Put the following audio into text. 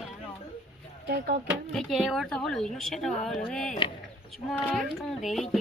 Cái chị ở đó lười nó sẽ rồi rồi chúng mà trong để.